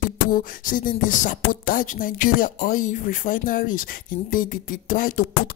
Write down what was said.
People say dem dey sabotage Nigeria oil refineries and they try to put.